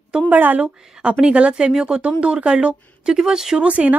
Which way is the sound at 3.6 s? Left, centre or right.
Right.